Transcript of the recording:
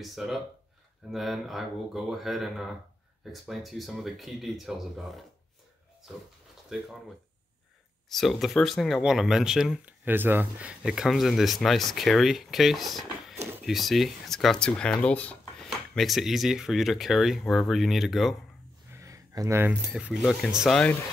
Set up, and then I will go ahead and explain to you some of the key details about it. So stick on with it. So the first thing I want to mention is it comes in this nice carry case. If you see, it's got two handles. Makes it easy for you to carry wherever you need to go. And then if we look inside,